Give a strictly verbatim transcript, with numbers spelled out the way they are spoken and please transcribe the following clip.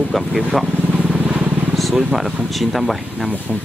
Cẩm Khê, Phú Thọ. Số điện thoại là không chín tám bảy năm một không.